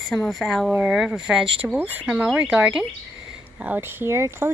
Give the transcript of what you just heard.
Some of our vegetables from our garden out here close.